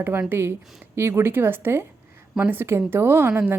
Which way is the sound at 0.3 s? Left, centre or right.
Right.